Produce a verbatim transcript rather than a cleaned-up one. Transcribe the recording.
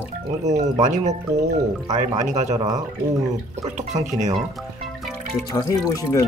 어이구, 많이 먹고 알 많이 가져라. 오, 꿀떡 삼키네요. 자세히 보시면.